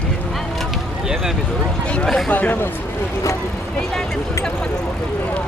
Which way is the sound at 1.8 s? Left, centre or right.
Centre.